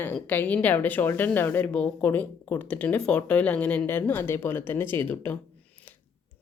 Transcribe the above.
കൈയിന്റെ അവിടെ ഷോൾഡറിന്റെ അവിടെ ഒരു ബോ കൂടി കൊടുത്തിട്ടുണ്ട്. ഫോട്ടോയിൽ അങ്ങനെ ഉണ്ടായിരുന്നു, അതേപോലെ തന്നെ ചെയ്തു കേട്ടോ.